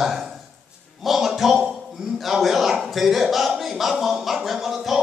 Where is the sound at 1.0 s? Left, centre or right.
Centre.